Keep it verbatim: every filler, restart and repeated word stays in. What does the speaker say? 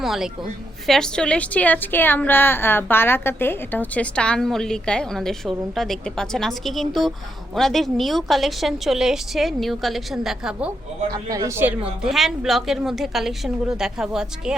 আলাইকুম। ফার্স্ট চলে এসেছি আজকে আমরা বারাকাতে, এটা হচ্ছে ইস্টার্ন মল্লিকায় ওনাদের শোরুমটা দেখতে পাচ্ছেন। আজকে কিন্তু ওনাদের নিউ কালেকশন চলে এসেছে, নিউ কালেকশন দেখাবো আপনার ইসের মধ্যে, হ্যান্ড ব্লকের মধ্যে কালেকশনগুলো দেখাবো আজকে।